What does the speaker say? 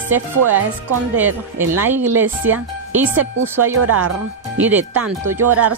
Se fue a esconder en la iglesia y se puso a llorar, y de tanto llorar.